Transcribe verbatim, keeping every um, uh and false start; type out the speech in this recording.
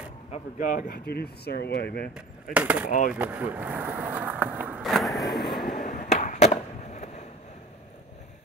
I forgot I gotta do these a certain way, man. I do a couple ollies real quick.